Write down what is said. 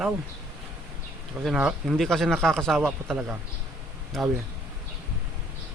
Hindi kasi nakakasawa po talaga. Grabe.